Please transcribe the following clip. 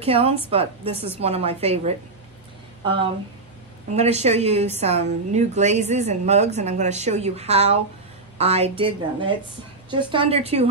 Kilns, but this is one of my favorite. I'm going to show you some new glazes and mugs, and I'm going to show you how I did them. It's just under 200.